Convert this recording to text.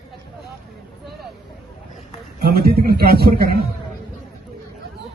हा, मग ते तिकडे ट्रान्सफर करा ना.